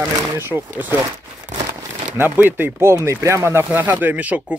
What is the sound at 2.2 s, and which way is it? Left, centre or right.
Speech, right.